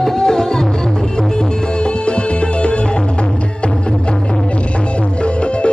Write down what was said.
Lagi.